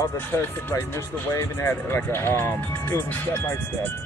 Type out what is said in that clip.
All the tests of like Mr. Waving had like a it was a step by step.